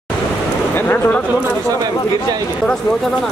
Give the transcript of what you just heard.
Ma'am थोड़ा slow ma'am, गिर जाएंगे। थोड़ा स्लो चलो ना।